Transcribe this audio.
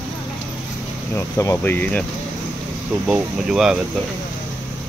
Nyo sama bayi nya. Tubuh menjual kata.